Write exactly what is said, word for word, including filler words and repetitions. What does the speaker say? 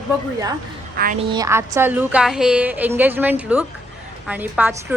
बघूया. आणि आजचा लुक आहे एंगेजमेंट लुक आणि पाच.